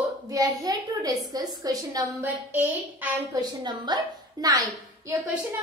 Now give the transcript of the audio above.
We are here to discuss question number 8 and question number 9. Your question